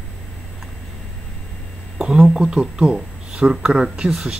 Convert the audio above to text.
このことと、それからキスし